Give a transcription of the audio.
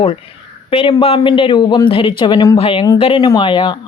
പെരുമ്പാമ്പിന്റെ രൂപം ധരിച്ചവനും ഭയങ്കരനുമായ